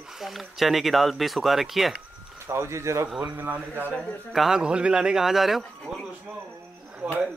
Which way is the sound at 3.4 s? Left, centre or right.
Right.